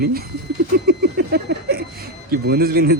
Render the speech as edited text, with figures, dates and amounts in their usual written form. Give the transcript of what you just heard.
की बोनस बिनस.